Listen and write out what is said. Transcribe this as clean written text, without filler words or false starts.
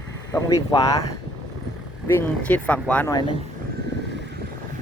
ต้องวิ่งขวา วิ่งชิดฝั่งขวาหน่อยนึง